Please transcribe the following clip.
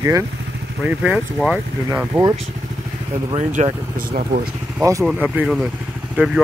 Again, rain pants, why? They're non-porous. And the rain jacket, because it's not porous. Also, an update on the